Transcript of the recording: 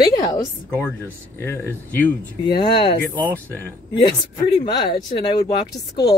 Big house. Gorgeous. Yeah, it's huge. Yes. Get lost in it. Yes, pretty much. And I would walk to school.